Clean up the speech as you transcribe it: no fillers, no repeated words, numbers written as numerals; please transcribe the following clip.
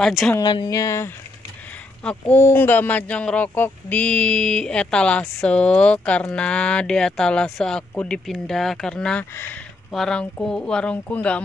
Pajangannya. Aku nggak majang rokok di etalase karena di etalase aku dipindah karena warungku nggak.